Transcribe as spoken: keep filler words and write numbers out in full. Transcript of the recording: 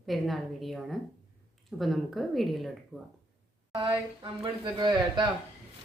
പെരുന്നാൾ വീഡിയോ ആണ്. അപ്പോൾ നമുക്ക് വീഡിയോയിലോട്ട് പോവാം. ഹായ്, അമ്പെടുത്തിട്ട് വരാം കേട്ടോ.